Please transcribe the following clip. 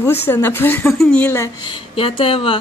Buse napełnile, ja teva.